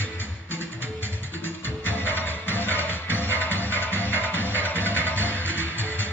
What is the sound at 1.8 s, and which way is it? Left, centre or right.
Music, left.